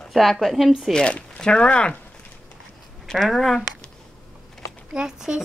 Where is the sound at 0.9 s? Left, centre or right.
Centre.